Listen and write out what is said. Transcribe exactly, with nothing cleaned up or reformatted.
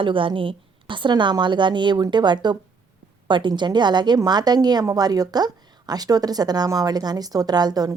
కానీ సహస్రనామాలు కానీ ఏ ఉంటే వాటితో పఠించండి. అలాగే మాతంగి అమ్మవారి యొక్క అష్టోత్తర శతనామావళి కానీ స్తోత్రాలతో.